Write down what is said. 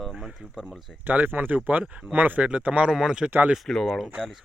મણથી ઉપર મળશે. 40 મણથી ઉપર મળશે. એટલે તમારો મણ છે 40 કિલોવાળો. 40.